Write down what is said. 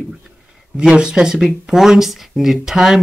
They are specific points in the time.